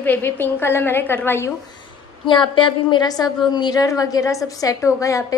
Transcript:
Baby pink colour मैंने करवाई हूँ। यहाँ पे अभी मेरा सब मिरर वगैरह सब सेट होगा। यहाँ पे।